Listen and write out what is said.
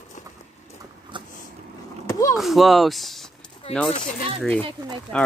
Whoa. Close. No three. All